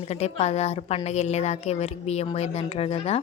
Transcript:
ఎందుకంటే 16 పండగ వెళ్ళేదాకా ఎవరికి బియ్యం పోయొద్దు అంటారు కదా.